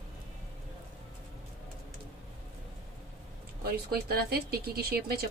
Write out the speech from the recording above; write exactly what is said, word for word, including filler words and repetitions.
और इसको इस तरह से टिक्की की शेप में।